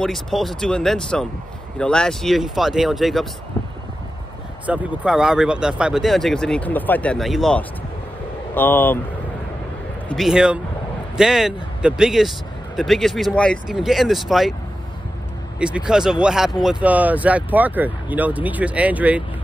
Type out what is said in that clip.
What he's supposed to do and then some. You know, last year he fought Daniel Jacobs. Some people cry robbery about that fight, but Daniel Jacobs didn't even come to fight that night. He lost. He beat him. Then the biggest reason why he's even getting this fight is because of what happened with Zach Parker. You know, Demetrius Andrade.